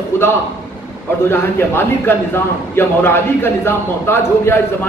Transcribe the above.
खुदा और दो जहां के मालिक का निज़ाम या मौला अली का निज़ाम मोहताज हो गया इस ज़माने।